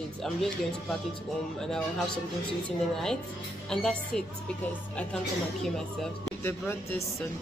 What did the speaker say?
I'm just going to pack it home and I will have something to eat in the night, and that's it, because I can't come and kill myself. They brought this.